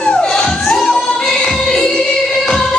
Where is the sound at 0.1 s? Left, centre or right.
Centre.